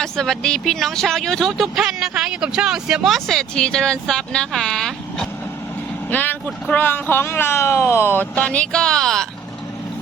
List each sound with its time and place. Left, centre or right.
0.0 s speech: centre
6.1 s speech: left
8.4 s speech: centre